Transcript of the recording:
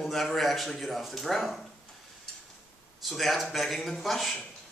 Will never actually get off the ground. So that's begging the question.